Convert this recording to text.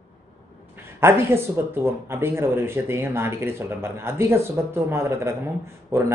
அதிக சுபத்துவம் அப்படிங்கிற ஒரு விஷயத்தையும் நான் அடிக்கடி சொல்றேன் பாருங்க. அதிக சுபத்துவமாகிற கிரகமும் ஒரு